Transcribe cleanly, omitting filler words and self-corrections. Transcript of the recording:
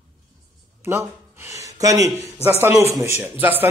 No. Kochani, zastanówmy się.